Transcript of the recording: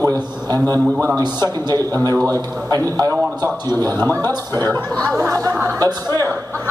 With, and then we went on a second date, and they were like, I don't want to talk to you again. I'm like, that's fair. That's fair.